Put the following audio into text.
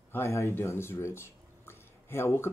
Hi, how you doing? This is Rich. Hey, I woke up.